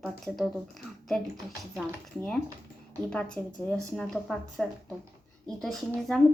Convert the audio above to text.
Patrzcie, to wtedy to się zamknie. I patrzcie, wiecie, ja się na to patrzę, to i to się nie zamyka.